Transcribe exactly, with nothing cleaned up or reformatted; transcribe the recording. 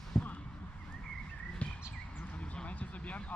Андрюха, ліпше менше заб'єм.